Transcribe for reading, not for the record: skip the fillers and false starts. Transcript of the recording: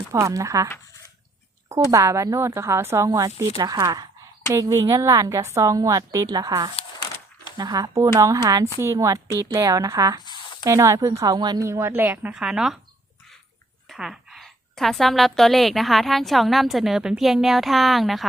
พร้อมนะคะ คู่บาบานโนดกับเขาซองงวดติดละค่ะเลขวิ่งเงินล้านกับซองงวดติดละค่ะ นะคะ ปูน้องหานสี่งวดติดแล้วนะคะแม่น้อยพึ่งเขางวดนี้งวดแรกนะคะเนาะ ค่ะ ค่ะสำหรับตัวเลขนะคะ ทางช่องนำเสนอเป็นเพียงแนวทางนะคะ